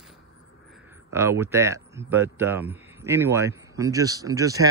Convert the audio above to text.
with that. But anyway, I'm just happy.